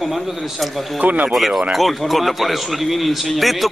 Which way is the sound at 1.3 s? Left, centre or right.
Centre.